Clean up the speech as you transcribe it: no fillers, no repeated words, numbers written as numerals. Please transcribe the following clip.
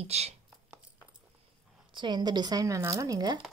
So எந்த design வேணாலும் நீங்கள்.